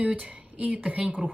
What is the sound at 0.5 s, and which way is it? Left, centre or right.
Speech, right.